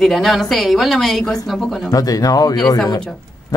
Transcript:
No, no sé, igual no me dedico a eso tampoco, no. No, obvio, me interesa obvio. mucho.